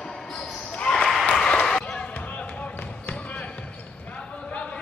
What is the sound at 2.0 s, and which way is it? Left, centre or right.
Basketball bounce, left.